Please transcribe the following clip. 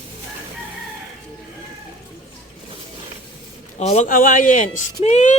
Oh, wag awayin. Smith!